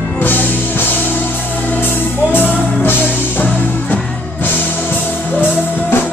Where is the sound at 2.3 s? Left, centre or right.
Left.